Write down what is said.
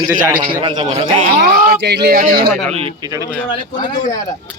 45. 45.